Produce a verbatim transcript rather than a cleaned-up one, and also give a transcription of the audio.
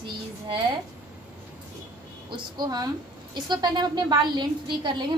चीज़ है उसको हम इसको पहले हम अपने बाल लिंट फ्री कर लेंगे।